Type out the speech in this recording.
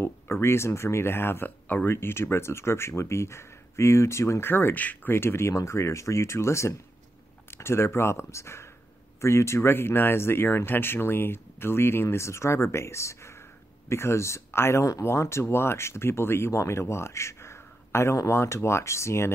A reason for me to have a YouTube Red subscription would be for you to encourage creativity among creators, for you to listen to their problems, for you to recognize that you're intentionally deleting the subscriber base, because I don't want to watch the people that you want me to watch. I don't want to watch CNN.